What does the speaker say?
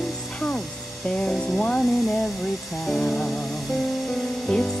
House, there's one in every town. It's